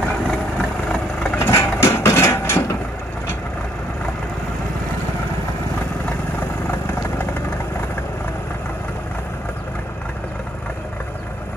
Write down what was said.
(no speech)